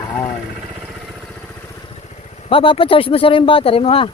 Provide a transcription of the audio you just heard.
Papa-charge mo sir yung battery mo ha.